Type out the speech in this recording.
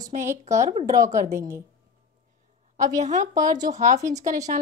उसमें एक curve draw कर देंगे। अब यहाँ पर जो हाफ इंच का निशान